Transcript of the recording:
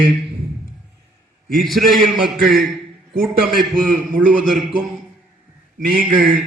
Israel மக்கள் கூட்டமைப்பு முழுவதற்கும் நீங்கள்.